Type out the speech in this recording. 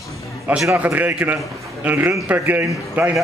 Als je dan gaat rekenen, een run per game, bijna.